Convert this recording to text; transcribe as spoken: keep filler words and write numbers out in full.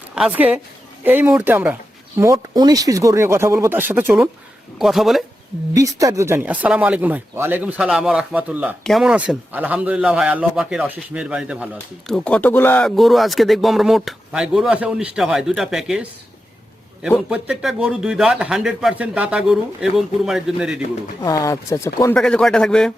আজকে এই মুহূর্তে আমরা মোট উনিশ পিস গরু নিয়ে কথা বলবো, তার সাথে চলুন কথা বলে বিস্তারিত জানি। আসসালামু আলাইকুম ভাই। ওয়ালাইকুম সালাম রহমতুল্লাহ। কেমন আছেন? আলহামদুলিল্লাহ ভাই, আল্লাহ পাকের অশেষ মেহেরবানিতে ভালো আছি। তো কতগুলা গরু আজকে দেখবো আমরা মোট? ভাই গরু আছে উনিশটা ভাই, দুটা প্যাকেজ, এবং প্রত্যেকটা গরু দুই দাঁত, হান্ড্রেড পার্সেন্ট দাতা গরু এবং কুরবানির জন্য রেডি গরু ভাই। আচ্ছা আচ্ছা, কোন প্যাকেজে কয়টা থাকবে?